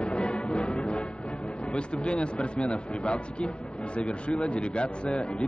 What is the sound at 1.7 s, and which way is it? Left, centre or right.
A man's voice, left.